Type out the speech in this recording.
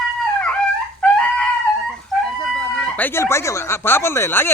పైకి వెళ్ళి, పైకి. పాప ఉంది, లాగే.